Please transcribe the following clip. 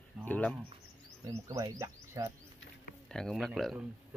Dữ lắm. Nguyên một cái bể đặc sệt. Thằng cũng lắc lượng.